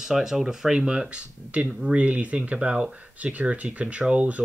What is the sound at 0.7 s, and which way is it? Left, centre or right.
Speech, right.